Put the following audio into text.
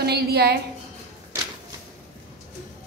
नहीं दिया है।